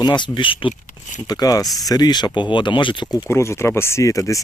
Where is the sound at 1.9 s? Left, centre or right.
Left.